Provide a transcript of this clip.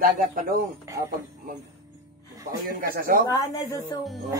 Dagat pa dong. Pag magpauyon ka sa sog. Bana sa sugo.